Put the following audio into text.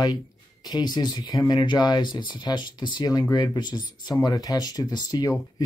Light cases to become energized. It's attached to the ceiling grid, which is somewhat attached to the steel.